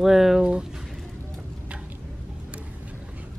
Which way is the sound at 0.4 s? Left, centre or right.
Right.